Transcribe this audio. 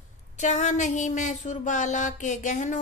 चाह नहीं मैं सुरबाला के गहनों।